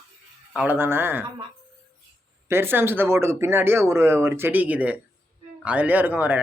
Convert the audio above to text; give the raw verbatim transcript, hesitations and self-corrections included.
அவ்வளோதானே? ஆமா. பெருசாம்சத்தை போட்டுக்கு பின்னாடியே ஒரு ஒரு செடி இருக்குது, அதுலேயே இருக்கும் ஒரு.